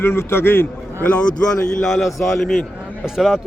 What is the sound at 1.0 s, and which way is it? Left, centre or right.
A man's voice, centre.